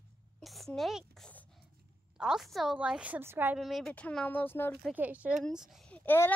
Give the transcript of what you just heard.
Snakes. Also, like, subscribe, and maybe turn on those notifications. It